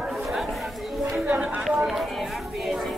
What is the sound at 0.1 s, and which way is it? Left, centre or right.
Chatter, centre.